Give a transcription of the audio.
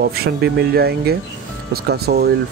option भी मिल जाएंगे, उसका सोइल,